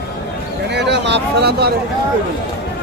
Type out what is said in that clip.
এটা মাপ ছাড়া তো আর।